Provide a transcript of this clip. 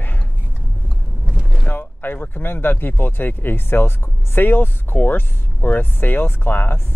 I recommend that people take a sales course or a sales class.